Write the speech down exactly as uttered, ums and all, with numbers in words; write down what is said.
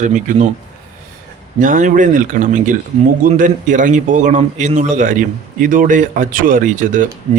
ശ്രമിക്കുന്നു. ഞാനിവിടെ നിൽക്കണമെങ്കിൽ മുകുന്ദൻ ഇറങ്ങിപ്പോകണം എന്നുള്ള കാര്യം ഇതോടെ അച്ചു അറിയിച്ചത്.